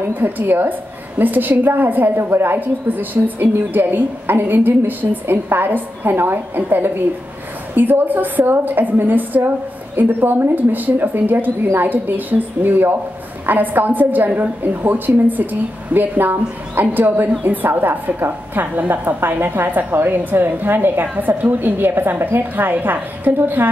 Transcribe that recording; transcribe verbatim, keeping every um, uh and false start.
thirty years, Mister Shringla has held a variety of positions in New Delhi and in Indian missions in Paris, Hanoi, and Tel Aviv. He's also served as minister in the permanent mission of India to the United Nations, New York, and as Consul General in Ho Chi Minh City, Vietnam, and Durban in South Africa. ค่ะลำดับต่อไปนะคะจะขอเรียนเชิญท่านเอกอัครราชทูตอินเดียประจำประเทศไทยค่ะท่านทูต